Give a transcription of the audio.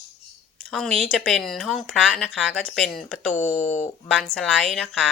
ห้องนี้จะเป็นห้องพระนะคะ ก็จะเป็นประตูบานสไลด์นะคะ